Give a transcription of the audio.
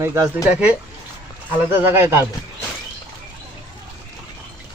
এই গাছ দুইটাকে আলাদা জায়গায় গাড়বো।